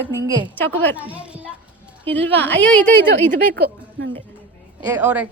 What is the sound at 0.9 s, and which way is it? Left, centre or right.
Speech, centre.